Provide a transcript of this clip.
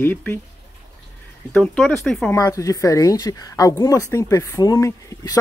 Então todas têm formatos diferentes, algumas têm perfume.